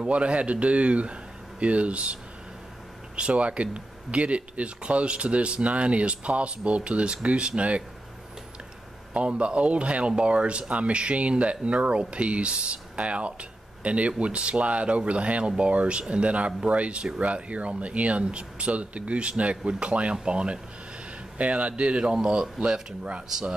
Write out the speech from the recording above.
What I had to do is, so I could get it as close to this 90 as possible to this gooseneck, on the old handlebars I machined that knurl piece out and it would slide over the handlebars, and then I brazed it right here on the end so that the gooseneck would clamp on it. And I did it on the left and right side.